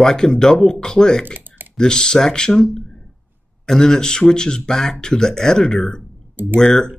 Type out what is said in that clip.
I can double click this section and then it switches back to the editor where